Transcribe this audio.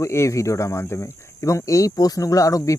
এই ভিডিওটার মাধ্যমে। এবং এই প্রশ্নগুলো আরও।